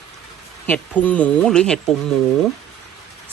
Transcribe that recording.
เห็ดพุงหมูหรือเห็ดปุ่มหมู